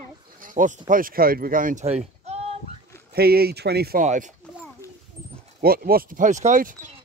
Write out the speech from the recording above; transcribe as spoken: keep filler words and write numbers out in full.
What's the postcode we're going to? P E twenty-five. Yeah. What, what's the postcode?